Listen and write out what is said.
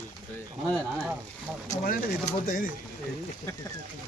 మనదేనా? పోతే.